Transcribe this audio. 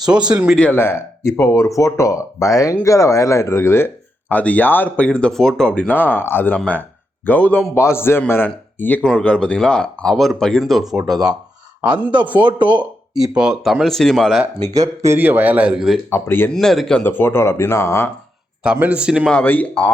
Social மீடியாவில் இப்போ ஒரு ஃபோட்டோ பயங்கர வைரலாகிட்டு இருக்குது. அது யார் பகிர்ந்த ஃபோட்டோ அப்படின்னா, அது நம்ம கௌதம் வாசுதேவ் மேனன் இயக்குனர் இருக்கார் பார்த்தீங்களா, அவர் பகிர்ந்த ஒரு ஃபோட்டோ தான். அந்த ஃபோட்டோ இப்போ தமிழ் சினிமாவில் மிகப்பெரிய வயலாக இருக்குது. அப்படி என்ன இருக்குது அந்த ஃபோட்டோவில் அப்படின்னா, தமிழ் சினிமாவை